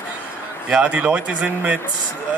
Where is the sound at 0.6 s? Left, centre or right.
Centre.